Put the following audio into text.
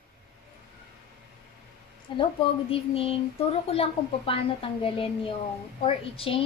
Hello po, good evening. Turo ko lang kung paano tanggalin yung or i-change.